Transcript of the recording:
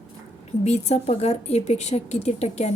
बीचा पगार एपेक्षा किती टक्क्यांनी?